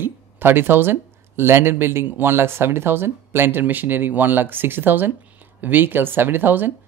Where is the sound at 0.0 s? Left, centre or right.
Right.